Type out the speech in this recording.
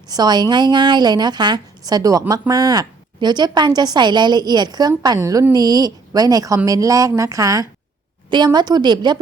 ซอยง่ายๆเลยนะคะ สะดวกมากๆ เดี๋ยวเจ๊ปันจะใส่รายละเอียดเครื่องปั่นรุ่นนี้ไว้ในคอมเมนต์แรกนะคะ เตรียมวัตถุดิบเรียบ